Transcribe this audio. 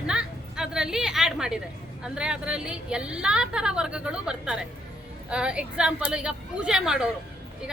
ಅದರಲ್ಲಿ ಆ್ಯಡ್ ಮಾಡಿದೆ. ಅಂದರೆ ಅದರಲ್ಲಿ ಎಲ್ಲ ಥರ ವರ್ಗಗಳು ಬರ್ತಾರೆ. ಎಕ್ಸಾಂಪಲ್, ಈಗ ಪೂಜೆ ಮಾಡೋರು. ಈಗ.